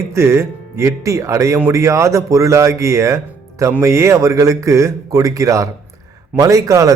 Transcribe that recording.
எட்டி அடைய முடியாத பொருளாகிய தம்மையே அவர்களுக்கு கொடுக்கிறார். மழைக்கால.